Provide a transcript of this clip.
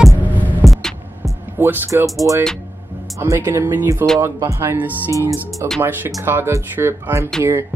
What's good, boy? I'm making a mini vlog behind the scenes of my Chicago trip. I'm here.